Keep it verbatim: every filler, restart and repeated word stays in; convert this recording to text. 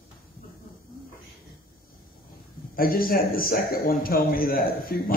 I just had the second one tell me that a few months.